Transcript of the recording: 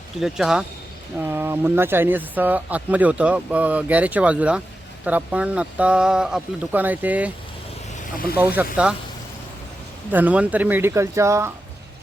तुझे चहा मुन्ना चायनीज असं आतमध्ये होतं गॅरेजच्या बाजूला. तर आपण आत्ता आपलं दुकान आहे ते आपण पाहू शकता, धन्वंतरी मेडिकलच्या.